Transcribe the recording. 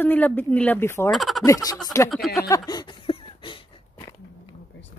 Nila before. Just lang. Kaya.